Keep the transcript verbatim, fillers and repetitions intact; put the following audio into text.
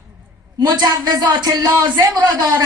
مجوزات لازم را دارند.